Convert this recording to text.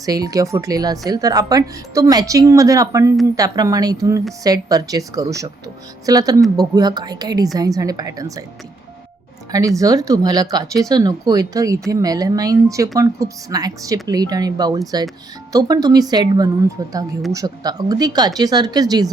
असेल किंवा फुटलेला असेल तर आपण तो मॅचिंगमध्ये आपण त्याप्रमाणे इथून सेट परचेस करू शकतो. चला तर मग बघूया काय काय डिझाईन्स आणि पॅटर्न्स आहेत ती. आणि जर तुम्हाला काचेचं नको आहे तर इथे मेलेमाईनचे पण खूप स्नॅक्सचे प्लेट आणि बाउल्स आहेत. तो पण तुम्ही सेट बनवून स्वतः घेऊ शकता. अगदी काचेसारखेच डिझाईन.